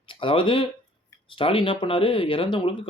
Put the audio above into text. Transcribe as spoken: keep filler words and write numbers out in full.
அதாவது ஸ்டாலின் என்ன பண்ணாரு, இறந்தவங்களுக்கு.